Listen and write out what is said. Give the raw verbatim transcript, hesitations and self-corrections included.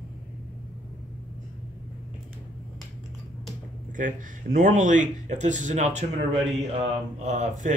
Okay. And normally, if this is an altimeter ready um, uh, fish,